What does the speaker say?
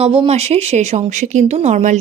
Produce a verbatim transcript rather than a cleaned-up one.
নবম মাসের শেষ অংশে কিন্তু নর্মাল।